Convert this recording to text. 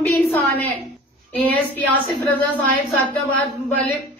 भी इंसान हैं। ASP Asif रजा साहिब सादिकाबाद वाले।